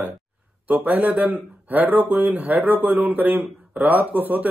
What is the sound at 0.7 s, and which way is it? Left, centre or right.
Speech, right.